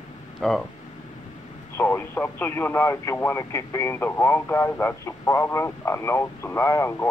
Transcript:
Oh. So it's up to you now if you want to keep being the wrong guy, that's your problem. I know tonight I'm going.